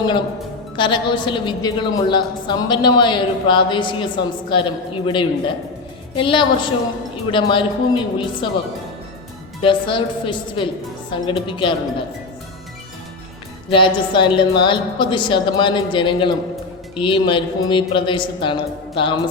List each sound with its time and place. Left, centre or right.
0.8 s a woman's voice: centre
9.6 s a woman's voice: left
13.7 s a woman's voice: left